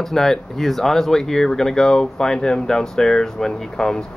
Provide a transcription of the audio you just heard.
Tonight, he is on his way here. We're going to go find him downstairs when he comes.